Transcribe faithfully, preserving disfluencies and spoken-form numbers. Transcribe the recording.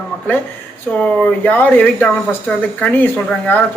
மக்களே. ஸோ யார் எவிக்ட் ஆகணும்? ஃபஸ்ட்டு வந்து கனி சொல்கிறாங்க. யாரை?